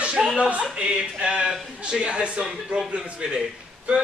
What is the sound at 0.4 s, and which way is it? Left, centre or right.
Speech, right.